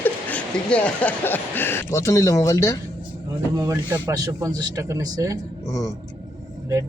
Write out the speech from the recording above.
ঠিক না? কত নিল মোবাইলটা? আমাদের মোবাইলটা 550 টাকা নিছে। রেড।